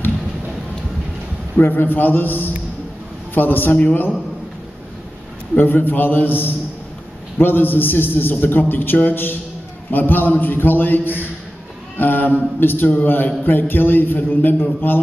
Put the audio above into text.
Reverend Fathers, Father Samuel, Reverend Fathers, brothers and sisters of the Coptic Church, my parliamentary colleagues, Mr. Craig Kelly, Federal Member of Parliament.